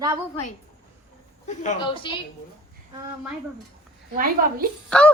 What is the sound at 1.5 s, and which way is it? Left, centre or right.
Speech, centre.